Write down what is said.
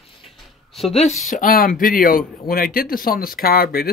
So this video, when I did this on this carburetor,